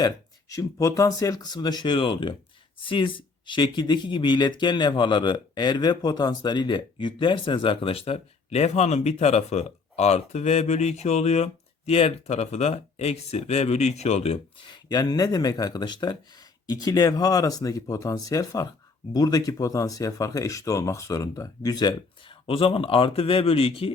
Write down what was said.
Şimdi potansiyel kısmında şöyle oluyor. Siz şekildeki gibi iletken levhaları eğer V potansiyeliyle yüklerseniz arkadaşlar, levhanın bir tarafı artı V bölü 2 oluyor. Diğer tarafı da eksi V bölü 2 oluyor. Yani ne demek arkadaşlar? İki levha arasındaki potansiyel fark buradaki potansiyel farka eşit olmak zorunda. Güzel. O zaman artı V bölü 2.